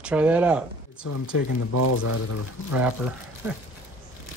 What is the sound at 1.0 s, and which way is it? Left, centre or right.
Speech, left.